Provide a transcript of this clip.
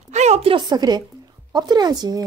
아이, 엎드렸어. 그래. 엎드려야지.